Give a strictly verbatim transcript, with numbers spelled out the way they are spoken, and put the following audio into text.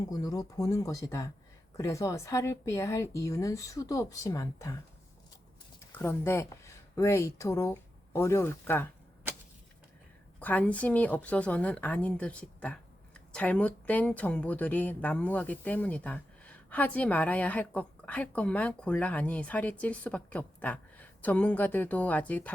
군으로 보는 것이다. 그래서 살을 빼야 할 이유는 수도 없이 많다. 그런데 왜 이토록 어려울까? 관심이 없어서는 아닌 듯 싶다. 잘못된 정보들이 난무하기 때문이다. 하지 말아야 할 것, 할 것만 골라 하니 살이 찔 수밖에 없다. 전문가들도 아직